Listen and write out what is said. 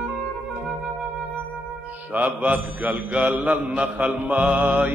שבת גלגל על נחל מים.